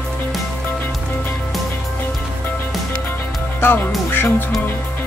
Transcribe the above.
倒入生抽。